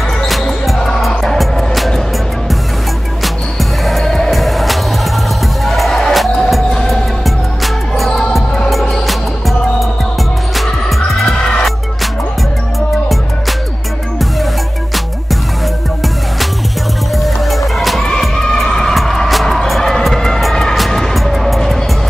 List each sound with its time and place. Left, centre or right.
0.3 s basketball bounce: centre
1.0 s music: centre
4.0 s music: centre
17.1 s music: centre